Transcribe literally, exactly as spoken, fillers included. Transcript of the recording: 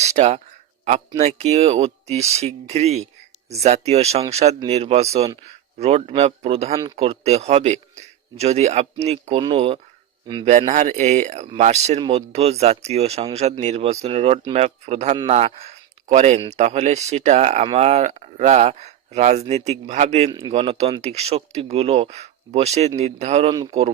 আপনাকে অতি শীঘ্রই জাতীয় সংসদ নির্বাচন রোডম্যাপ প্রদান করতে হবে। যদি আপনি কোনো ব্যানার এই মাসের মধ্যে জাতীয় সংসদ নির্বাচনের রোডম্যাপ প্রদান না করেন, তাহলে সেটা আমরা রাজনৈতিকভাবে গণতান্ত্রিক শক্তিগুলো বসে নির্ধারণ করব।